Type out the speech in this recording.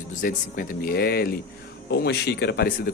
De 250 ml, ou uma xícara parecida.